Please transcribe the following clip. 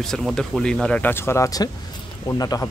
এর মধ্যে ফুল inner attach করা আছে। ওড়নাটা হবে।